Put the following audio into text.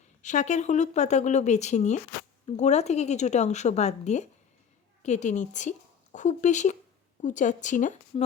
শাকের হলুদ পাতাগুলো বেছে নিয়ে গোড়া থেকে কিছুটা অংশ বাদ দিয়ে কেটে নিচ্ছি। খুব বেশি কুচাচ্ছি না।